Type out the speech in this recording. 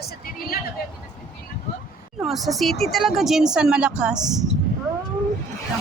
Sa Tirila na ba yung? No, sa city talaga, GenSan malakas.